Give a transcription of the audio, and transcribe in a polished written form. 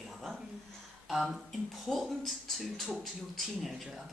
other. Important to talk to your teenager about.